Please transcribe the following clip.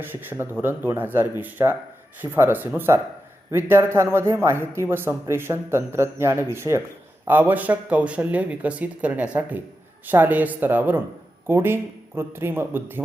शिक्षण धोरण 2020च्या शिफारसीनुसार विद्यार्थ्यांमध्ये माहिती व संप्रेषण तंत्रज्ञान विषयक आवश्यक कौशल्य विकसित करण्यासाठी शालेय स्तरावरून कोडिंग, कृत्रिम बुद्धिमत्ता.